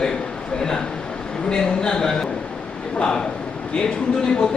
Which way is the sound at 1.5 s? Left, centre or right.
Centre.